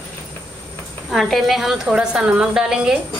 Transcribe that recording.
आटे में हम थोड़ा सा नमक डालेंगे।